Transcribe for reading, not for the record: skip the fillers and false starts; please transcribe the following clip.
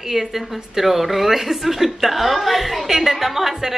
Y este es nuestro resultado. Intentamos hacer